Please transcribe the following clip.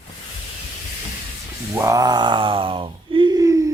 Wow.